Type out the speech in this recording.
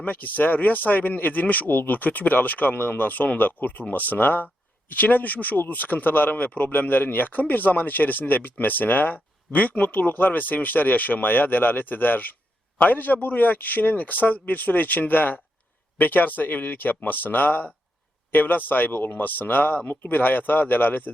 Görmek ise rüya sahibinin edinmiş olduğu kötü bir alışkanlığından sonunda kurtulmasına, içine düşmüş olduğu sıkıntıların ve problemlerin yakın bir zaman içerisinde bitmesine, büyük mutluluklar ve sevinçler yaşamaya delalet eder. Ayrıca bu rüya kişinin kısa bir süre içinde bekarsa evlilik yapmasına, evlat sahibi olmasına, mutlu bir hayata delalet eder.